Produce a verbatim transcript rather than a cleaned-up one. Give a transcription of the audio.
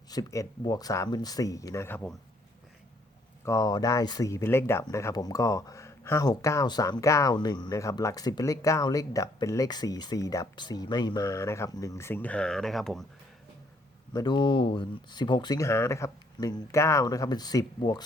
สิบเอ็ด บวก สาม เป็น สี่ นะครับผม ก็ได้ สี่ เป็นเลขดับนะครับผมก็ ห้า หก เก้า สาม เก้า หนึ่ง นะครับ หลัก สิบ เป็นเลข เก้า เลขดับเป็นเลข สี่ สี่ ดับ สี่ ไม่มานะครับ หนึ่ง สิงหานะครับผม มาดู สิบหก สิงหานะครับ หนึ่ง เก้า นะครับเป็น สิบ บวก